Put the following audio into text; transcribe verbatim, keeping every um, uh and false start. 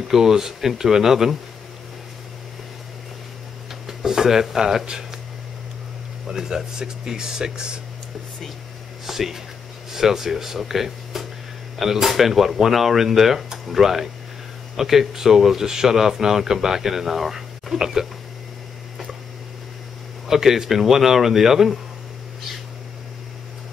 It goes into an oven set at, what is that, sixty-six C. C Celsius, okay. And it'll spend, what, one hour in there drying. Okay, so we'll just shut off now and come back in an hour. Okay, it's been one hour in the oven.